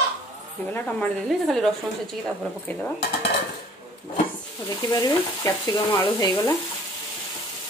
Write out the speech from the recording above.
ହେଇଗଲା, ଟମାଟୋ ଦେଲି, ଖାଲି ରସୁଣ ଛେଚିକି ତା ଉପରେ ପକାଇଦେବା। ବାସ୍, ଦେଖିପାରିବେ କ୍ୟାପ୍ସିକମ୍ ଆଳୁ ହେଇଗଲା।